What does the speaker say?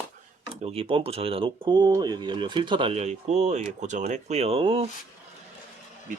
여기 펌프 저기다 놓고 여기 연료 필터 달려 있고 여기 고정을 했고요.